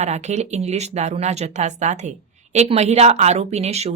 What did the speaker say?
રાખેલ ઇંગ્લિશ દારૂના જથ્થા સાથે એક મહિલા આરોપીને શોધી.